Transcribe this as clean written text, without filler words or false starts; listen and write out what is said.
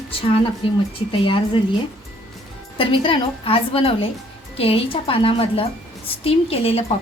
छान आपली मच्छी तयार झाली आहे. तर मित्रांनो, आज बनवले केळीच्या पानामधलं स्टीम केलेलं.